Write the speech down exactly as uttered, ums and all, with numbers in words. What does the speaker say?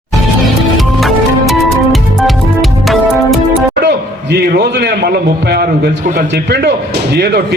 ఈ రోజు నేను మళ్ళీ ముప్పై ఆరు గెలుచుకుంటాను చెప్పిండు. ఏదో.